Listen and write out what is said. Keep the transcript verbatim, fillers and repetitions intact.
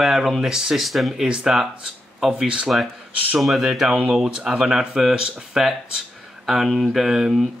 On this system is that obviously some of the downloads have an adverse effect, and um,